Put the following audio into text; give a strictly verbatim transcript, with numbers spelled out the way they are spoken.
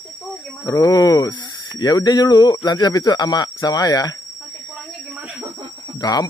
Terus, ya udah dulu, nanti habis itu sama sama ayah. Nanti pulangnya gimana? Gampang.